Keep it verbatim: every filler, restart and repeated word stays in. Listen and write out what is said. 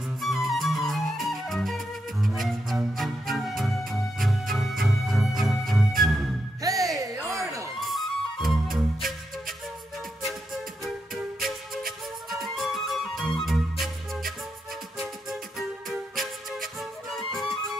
Hey, Arnold!